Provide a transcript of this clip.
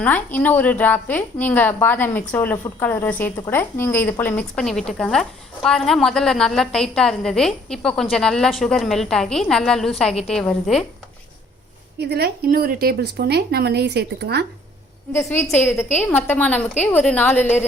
இன்னும் ஒரு ட்ராப்பு நீங்கள் பாதாம் மிக்ஸோ இல்லை ஃபுட் கலரோ சேர்த்து கூட நீங்கள் இது போல் மிக்ஸ் பண்ணி விட்டுக்கோங்க. பாருங்கள், முதல்ல நல்லா டைட்டாக இருந்தது, இப்போ கொஞ்சம் நல்லா சுகர் மெல்ட் ஆகி நல்லா லூஸ் ஆகிட்டே வருது. இதில் இன்னொரு டேபிள் ஸ்பூனு நம்ம நெய் சேர்த்துக்கலாம். இந்த ஸ்வீட் செய்கிறதுக்கு மொத்தமாக நமக்கு ஒரு 4லேருந்து